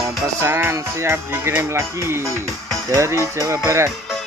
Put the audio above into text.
Pesanan siap dikirim lagi dari Jawa Barat.